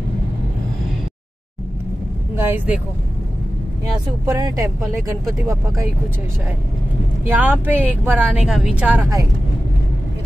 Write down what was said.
Guys देखो यहाँ से ऊपर है टेम्पल है, गणपति बापा का ही कुछ है शायद। यहाँ पे एक बार आने का विचार है।